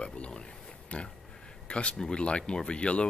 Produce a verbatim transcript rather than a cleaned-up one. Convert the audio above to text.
abalone. Yeah? Customer would like more of a yellow.